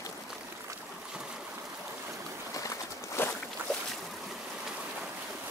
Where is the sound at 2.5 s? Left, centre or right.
Left.